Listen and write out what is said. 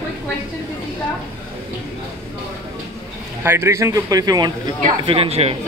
Question किसी का? Hydration के ऊपर if you want, if you can share.